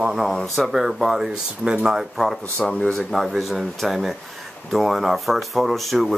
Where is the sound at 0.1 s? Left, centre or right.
Centre.